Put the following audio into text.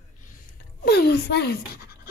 Vamos, vamos.